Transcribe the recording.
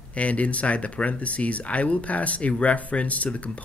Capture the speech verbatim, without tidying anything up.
And inside the parentheses, I will pass a reference to the component.